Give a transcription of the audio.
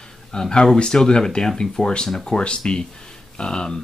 However, we still do have a damping force, and of course the